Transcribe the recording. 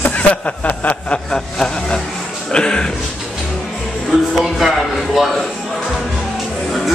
Do it sometime in water.